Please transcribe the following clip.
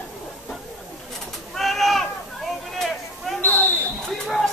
Spread out! Over there! Spread out!